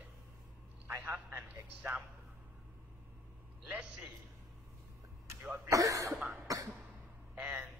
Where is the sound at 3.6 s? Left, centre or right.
Centre.